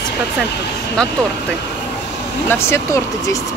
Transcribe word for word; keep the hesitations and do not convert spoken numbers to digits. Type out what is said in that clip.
Процентов на торты. На все торты десять.